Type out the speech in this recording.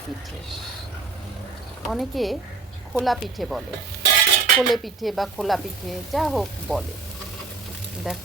পিঠে। অনেকে খোলা পিঠে বলে, খোলে পিঠে বা খোলা পিঠে যা হোক বলে। দেখো।